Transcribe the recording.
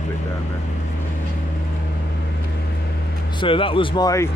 Bit down there. So that was my